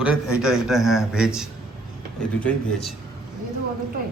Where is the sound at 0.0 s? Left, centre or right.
Centre.